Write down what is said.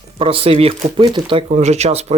Просив їх купити, так він вже час.